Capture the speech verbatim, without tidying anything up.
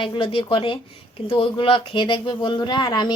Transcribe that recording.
এগুলো দিয়ে করে, কিন্তু ওইগুলো খেয়ে দেখবে বন্ধুরা। আর আমি।